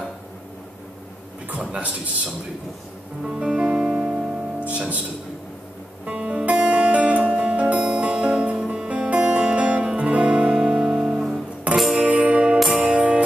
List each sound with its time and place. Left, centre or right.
1.5 s a man's voice: right
3.3 s music: centre
4.6 s speech: right
6.0 s music: right; by 12.0 s centre
12.0 s music: right